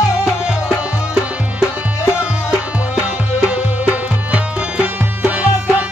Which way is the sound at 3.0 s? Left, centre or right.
Centre.